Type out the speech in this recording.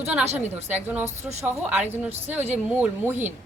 দুজন আসামি ধরছে, একজন অস্ত্র সহ, আরেকজন হচ্ছে ওই যে মূল মহিন।